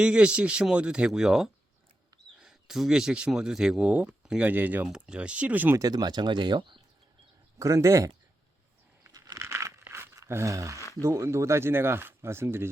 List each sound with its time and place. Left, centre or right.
0.0 s speech: centre
4.2 s a sound: centre
4.4 s speech: right
4.9 s speech: centre
5.7 s speech: right
7.6 s speech: right
9.1 s a sound: right
9.4 s tearing: right
9.8 s a sound: right
11.0 s speech: right